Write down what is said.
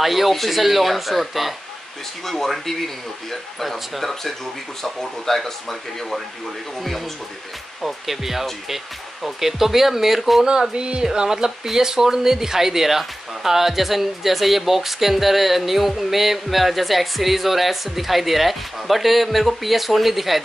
ये official launch होते हैं। तो इसकी कोई वारंटी भी नहीं होती है, बट अपनी तरफ से जो भी कुछ सपोर्ट होता है कस्टमर के लिए वारंटी को लेकर, वो भी हम उसको देते हैं। ओके भैया, ओके ओके। तो भैया मेरे को ना अभी मतलब PS4 नहीं दिखाई दे रहा। हाँ। जैसे ये बॉक्स के अंदर न्यू में जैसे एक्स सीरीज और एस दिखाई दे रहा है, बट मेरे को PS4 नहीं दिखाई।